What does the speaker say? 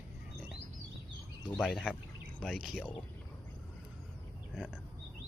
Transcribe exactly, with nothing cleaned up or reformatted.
ดูใบนะครับ ใบเขียว นะฮะ